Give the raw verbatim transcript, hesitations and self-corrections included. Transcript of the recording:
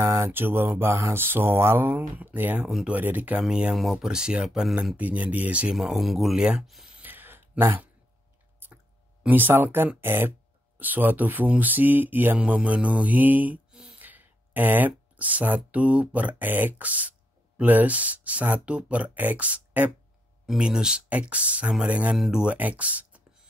Coba membahas soal ya untuk adik-adik kami yang mau persiapan nantinya di S M A Unggul ya. Nah, misalkan F suatu fungsi yang memenuhi F satu per X plus satu per X F minus X sama dengan dua X.